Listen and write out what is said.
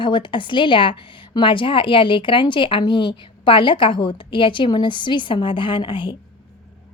धावत असलेल्या माझ्या या लेकरांचे आम्ही पालक आहोत याचे मनस्वी समाधान आहे.